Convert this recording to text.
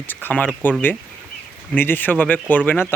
খামার করবে, নিজস্বভাবে করবে না।